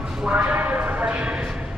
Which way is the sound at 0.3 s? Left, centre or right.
Right.